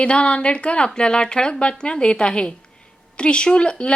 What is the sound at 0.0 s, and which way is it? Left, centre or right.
Speech, left.